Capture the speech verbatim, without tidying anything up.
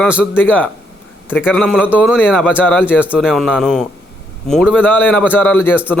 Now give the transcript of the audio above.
శుద్ధిగా త్రికరణములతోనూ నేను అపచారాలు చేస్తూనే ఉన్నాను. మూడు విధాలైన అపచారాలు చేస్తున్నాను.